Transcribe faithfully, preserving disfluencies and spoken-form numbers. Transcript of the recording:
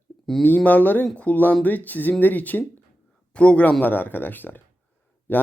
Mimarların kullandığı çizimler için programlar arkadaşlar.